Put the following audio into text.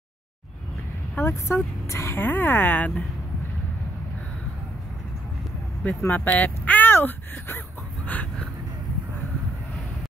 I look so tan with my bed. Ow!